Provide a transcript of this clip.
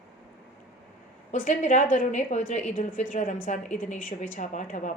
મુસ્લિમ બિરાદરોને પવિત્ર ઈદ ઉલ ફિત્ર, રમઝાન ઈદની શુભેચ્છા પાઠવવા.